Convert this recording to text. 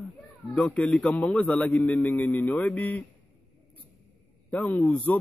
Donc likambo yango ezalaki nde ndenge nini? Oyebi ntango.